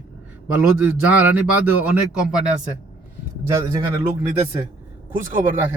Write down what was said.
বা জাহারানি বাদেও অনেক কোম্পানি আছে যেখানে লোক নিতেছে, খোঁজ খবর রাখেন।